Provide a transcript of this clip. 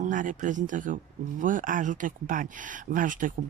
Una reprezintă că vă ajută cu bani, vă ajută cu